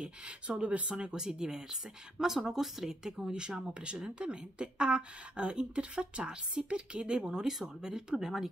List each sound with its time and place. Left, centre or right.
0.0 s speech: right
0.9 s speech: centre